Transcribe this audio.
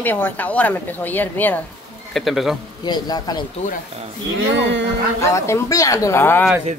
Viejo, a esta hora me empezó ayer, mira. ¿Qué te empezó? La calentura. Ah. Estaba temblando en la noche. Sí.